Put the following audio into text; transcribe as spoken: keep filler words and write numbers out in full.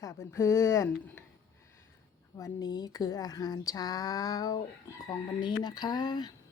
ค่ะเพื่อนๆ วันนี้คืออาหารเช้าของวันนี้นะคะ